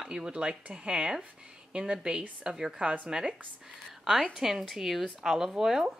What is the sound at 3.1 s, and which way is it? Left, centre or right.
Speech, centre.